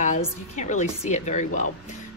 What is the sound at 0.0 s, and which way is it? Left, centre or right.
A woman's voice, left.